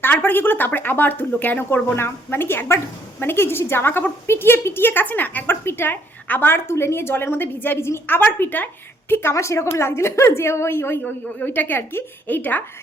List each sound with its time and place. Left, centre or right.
0.0 s a woman's voice: left
9.3 s a woman's voice: left